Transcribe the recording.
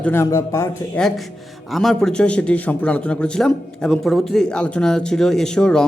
জন্য আমরা পাঠ 1 আমার পরিচয় সেটি সম্পূর্ণ আলোচনা করেছিলাম এবং পরবর্তী আলোচনা ছিল এসো।